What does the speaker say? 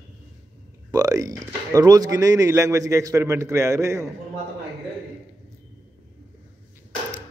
भाई रोज की नई नई लैंग्वेज के एक्सपेरिमेंट करे आ रहे हो।